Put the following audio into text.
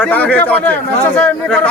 বলে।